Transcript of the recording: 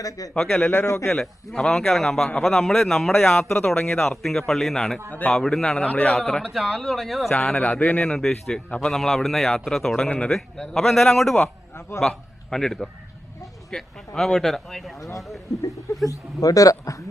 Okay അല്ലേ? എല്ലാവരും okay അല്ലേ? അപ്പൊ നമുക്ക് ഇറങ്ങാം. ബാ. അപ്പൊ നമ്മള് നമ്മുടെ യാത്ര തുടങ്ങിയത് അർത്തിങ്കപ്പള്ളിയിൽ നിന്നാണ്. അപ്പൊ അവിടുന്നാണ് നമ്മൾ യാത്ര ചാനൽ അത് തന്നെയാണ് ഉദ്ദേശിച്ചത്. അപ്പൊ നമ്മൾ അവിടുന്ന് യാത്ര തുടങ്ങുന്നത്. അപ്പൊ എന്തായാലും അങ്ങോട്ട് പോവാ. വാ, വണ്ടി എടുത്തോ. ആ, പോയിട്ട് വരാം, പോയിട്ട് വരാം.